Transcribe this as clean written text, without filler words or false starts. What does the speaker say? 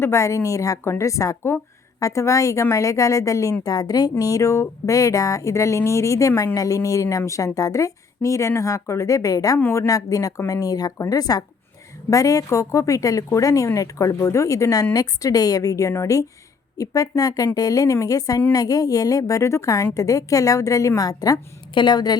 ಬಾರಿ ನೀರು ಹಾಕ್ಕೊಂಡ್ರೆ ಸಾಕು. ಅಥವಾ ಈಗ ಮಳೆಗಾಲದಲ್ಲಿ ಅಂತಾದರೆ ನೀರು ಬೇಡ, ಇದರಲ್ಲಿ ನೀರಿದೆ ಮಣ್ಣಲ್ಲಿ ನೀರಿನ ಅಂಶ ಅಂತಾದರೆ ನೀರನ್ನು ಹಾಕ್ಕೊಳ್ಳೋದೇ ಬೇಡ. 3-4 ದಿನಕ್ಕೊಮ್ಮೆ ನೀರು ಹಾಕ್ಕೊಂಡ್ರೆ ಸಾಕು. ಬರೇ ಕೋಕೋಪೀಟಲ್ಲಿ ಕೂಡ ನೀವು ನೆಟ್ಕೊಳ್ಬೋದು. ಇದು ನಾನು ನೆಕ್ಸ್ಟ್ ಡೇಯ ವಿಡಿಯೋ ನೋಡಿ. 24 ಗಂಟೆಯಲ್ಲೇ ನಿಮಗೆ ಸಣ್ಣಗೆ ಎಲೆ ಬರುವುದು ಕಾಣ್ತದೆ, ಕೆಲವುದ್ರಲ್ಲಿ ಮಾತ್ರ, ಕೆಲವುದ್ರಲ್ಲಿ.